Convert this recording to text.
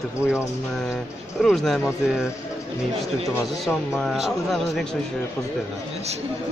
Motywują, różne emocje mi przy tym towarzyszą, ale nawet większość pozytywne.